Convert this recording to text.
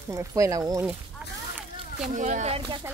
Se me fue la uña. ¿Quién puede creer que hace?